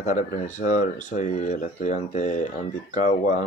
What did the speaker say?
Buenas tardes, profesor. Soy el estudiante Andy Kawa.